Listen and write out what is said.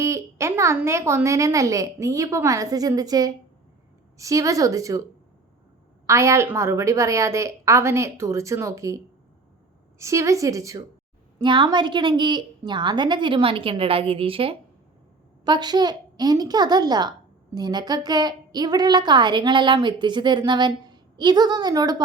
എന്നെ അന്നേ കൊന്നേനെന്നല്ലേ നീയിപ്പോ മനസ്സ് ചിന്തിച്ചേ? ശിവ ചോദിച്ചു. അയാൾ മറുപടി പറയാതെ അവനെ തുറിച്ചു നോക്കി. ശിവ ചിരിച്ചു. ഞാൻ മരിക്കണമെങ്കിൽ ഞാൻ തന്നെ തീരുമാനിക്കണ്ടടാ ഗിരീഷേ. പക്ഷേ എനിക്കതല്ല, നിനക്കൊക്കെ ഇവിടെയുള്ള കാര്യങ്ങളെല്ലാം എത്തിച്ചു തരുന്നവൻ ഇതൊന്നും നിന്നോട്.